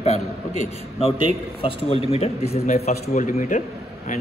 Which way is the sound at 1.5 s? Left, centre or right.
Left.